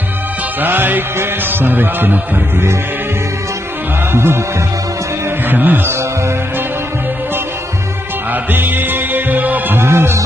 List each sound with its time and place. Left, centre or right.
0.6 s music: right
4.1 s music: right
5.5 s mantra: right
8.5 s music: right
9.8 s music: right